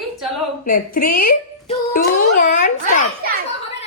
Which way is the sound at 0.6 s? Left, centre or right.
Left.